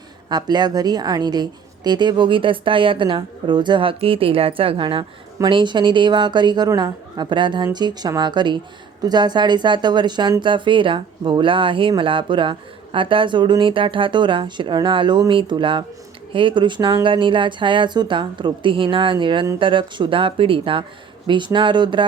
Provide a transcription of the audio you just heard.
आपल्या घरी आणिले. तेथे भोगीत असता यातना, रोज हाकी तेलाचा घाणा. म्हणे शनिदेवा करी करुणा, अपराधांची क्षमा करी. तुझा 7.5 वर्षांचा फेरा भोवला आहे मला पुरा. आता सोडून ताठा तोरा, शरण आलो मी तुला. हे कृष्णांगा नीला छाया सुता, तृप्तिहीना निरंतर क्षुधा पीडिता, भीषणा रौद्रा.